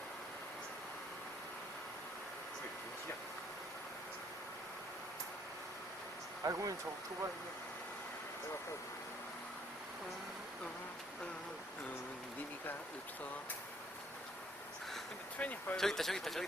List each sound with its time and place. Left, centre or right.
6.4 s speech: right
15.4 s speech: left
15.7 s speech: centre